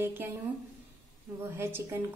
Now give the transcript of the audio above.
लेके आई हूँ वो है चिकन।